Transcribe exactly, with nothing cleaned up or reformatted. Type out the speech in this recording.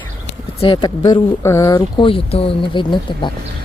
Це я так беру е, рукою, то не видно тебе.